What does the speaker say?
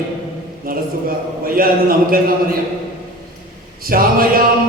നടത്തുക വയ്യ എന്ന് നമുക്കെല്ലാം അറിയാം. ശ്യാമയാം.